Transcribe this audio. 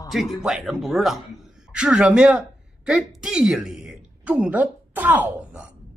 这你外人不知道，是什么呀？这地里种的稻子。